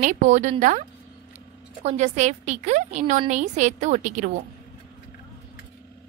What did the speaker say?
போதும் தான், கொஞ்சம் சேஃப்டிக்கு இன்னொன்னையும் சேர்த்து ஒட்டிக்கிடுவோம்.